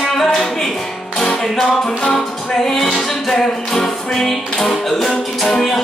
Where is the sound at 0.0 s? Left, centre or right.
Centre.